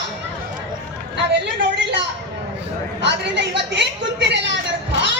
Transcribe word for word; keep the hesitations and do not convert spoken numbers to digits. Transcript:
ನಾವೆಲ್ಲೂ ನೋಡಿಲ್ಲ. ಆದ್ರಿಂದ ಇವತ್ತೇನ್ ಕುಂತಿರಲ್ಲ, ನನಗೆ ಬಹಳ.